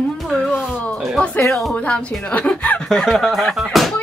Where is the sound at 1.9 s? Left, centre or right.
Left.